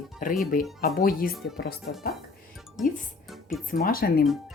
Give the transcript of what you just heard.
риби або їсти просто так із підсмаженим.